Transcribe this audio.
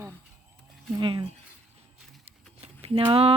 แม่น พี่น้อ